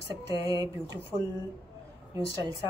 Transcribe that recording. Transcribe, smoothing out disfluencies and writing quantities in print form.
सकते हैं, beautiful new style.